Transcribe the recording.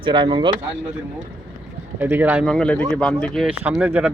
রায়মঙ্গল, এদিকে রায়মঙ্গল, এদিকে বাম দিকে সামনে যেটা।